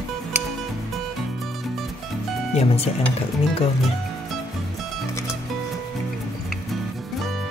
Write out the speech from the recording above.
Giờ mình sẽ ăn thử miếng cơm nha.